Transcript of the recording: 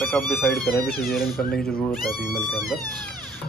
कब डिसाइड करें भी सिजेरियन करने की ज़रूरत है फीमेल के अंदर।